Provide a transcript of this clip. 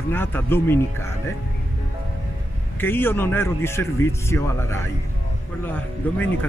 Giornata domenicale che io non ero di servizio alla RAI. Quella domenica.